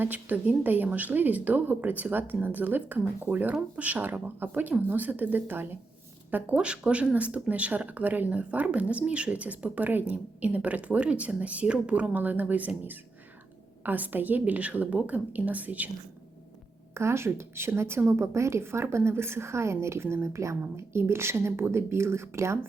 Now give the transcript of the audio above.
Начебто він дає можливість довго працювати над заливками кольором пошарово, а потім вносити деталі. Також кожен наступний шар акварельної фарби не змішується з попереднім і не перетворюється на сіро-буро-малиновий заміс, а стає більш глибоким і насиченим. Кажуть, що на цьому папері фарба не висихає нерівними плямами і більше не буде білих плям.